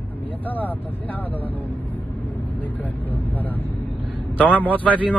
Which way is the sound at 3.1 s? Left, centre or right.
Left.